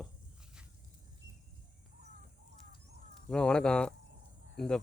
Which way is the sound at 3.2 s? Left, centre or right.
Centre.